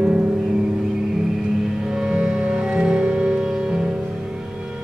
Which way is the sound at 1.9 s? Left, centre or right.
Centre.